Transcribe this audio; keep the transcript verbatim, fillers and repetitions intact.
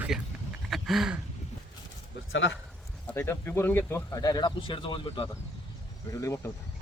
बरं चला, आता इथं डंपी भरून घेतो, डायरेक्ट आपण शेड जवळच भेटतो. आता व्हिडिओ लई मोठा होता.